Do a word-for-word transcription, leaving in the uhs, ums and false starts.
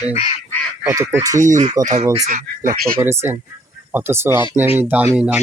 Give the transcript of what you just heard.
কত কঠিন কথা বলছে, লক্ষ্য করেছেন? অথচ আপনি আমি দামি নামি।